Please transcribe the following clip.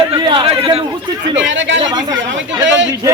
এখানে উপস্থিত ছিল।